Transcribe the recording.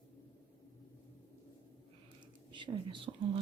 Şöyle son olarak.